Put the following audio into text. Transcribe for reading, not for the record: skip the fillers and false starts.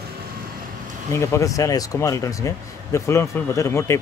நீங்கள் பார்க்க சேலம் எஸ் குமார் எலக்ட்ரானிக்ஸுங்க. இது full and full பார்த்தா ரிமோட் டைப்.